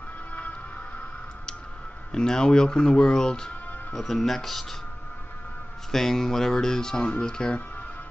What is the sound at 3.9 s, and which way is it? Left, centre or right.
Speech, centre.